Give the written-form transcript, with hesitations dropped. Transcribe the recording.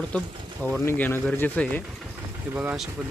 फवारणी घेणं गरजेचं आहे. हे बघा, अशा पद्धतीने.